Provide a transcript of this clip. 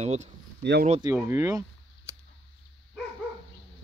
Вот я в рот его беру.